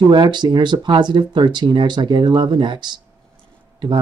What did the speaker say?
2x, the inner is a positive 13x, I get 11x. Divide